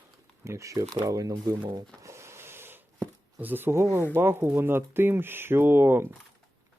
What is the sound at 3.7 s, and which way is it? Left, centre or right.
Speech, right.